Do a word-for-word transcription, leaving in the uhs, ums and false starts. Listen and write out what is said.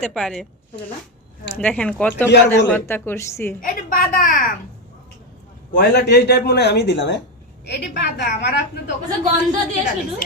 পারে। দেখেন কত বাদাম ভর্তা করছি। এটি বাদাম। পয়লা টেস্ট ড্রাইভ মনে হয় আমি দিলাম। হ্যাঁ, এটি বাদাম। আর আপনি তো গন্ধ দিয়ে শুধু।